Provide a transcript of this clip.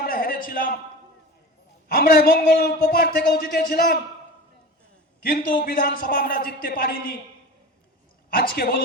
আমরা হেরেছিলাম, আমরা মঙ্গল প্রপার থেকেও জিতেছিলাম, কিন্তু বিধানসভা আমরা জিততে পারিনি। আজকে বলুন।